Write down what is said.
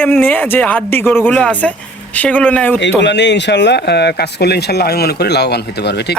নিয়ে যে হাড্ডি গরুগুলো আছে সেগুলো নেয় উত্তম। এইগুলো নিয়ে ইনশাল্লাহ কাজ করলে ইনশাল্লাহ আমি মনে করি লাভবান হতে পারবে, ঠিক।